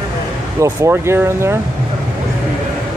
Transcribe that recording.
Little four gear in there.